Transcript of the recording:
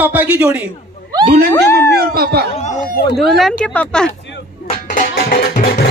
पापा की जोड़ी, दुल्हन के मम्मी और पापा। दुल्हन के पापा।